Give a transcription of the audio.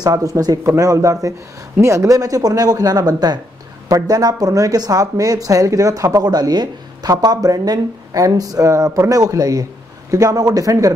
साथ, उसमें से एक प्रणय हलदार थे। नहीं, अगले मैच में प्रणय को खिलाना बनता है, बट then आप प्रणय के साथ में साहिल की जगह थापा को डालिए, थापा, ब्रेंडन एंड प्रणय को खिलाइए, क्योंकि हम लोग को डिफेंड करना।